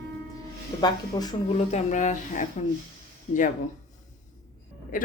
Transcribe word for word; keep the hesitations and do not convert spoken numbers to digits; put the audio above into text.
তো বাকি পোর্শনগুলোতে আমরা এখন যাব। এটা।